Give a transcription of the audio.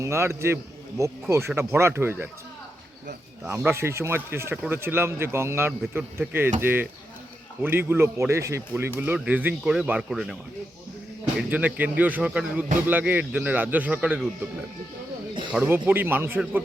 গঙ্গার যে বক্ষ সেটা ভরাট হয়ে যাচ্ছে। তা আমরা সেই সময় চেষ্টা করেছিলাম যে গঙ্গার ভেতর থেকে যে পলিগুলো পড়ে সেই পলিগুলো ড্রেজিং করে বার করে নেওয়ার। এর জন্য কেন্দ্রীয় সরকারের উদ্যোগ লাগে, এর জন্য রাজ্য সরকারের উদ্যোগ লাগে। সর্বোপরি মানুষের প্রতি।